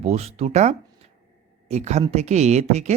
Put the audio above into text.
বস্তুটা এখান থেকে এ থেকে।